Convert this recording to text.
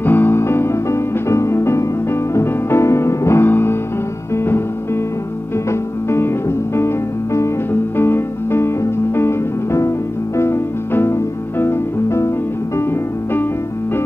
(no speech)